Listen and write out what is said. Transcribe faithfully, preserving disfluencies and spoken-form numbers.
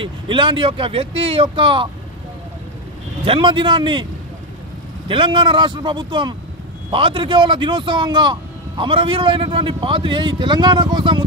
ఇలాంటి యొక్క వ్యక్తి యొక్క జన్మదినాన్ని తెలంగాణ రాష్ట్ర ప్రభుత్వం పాత్రికేయుల దినోత్సవంగా, అమరవీరులైనటువంటి పాత్రి ఈ తెలంగాణ కోసం.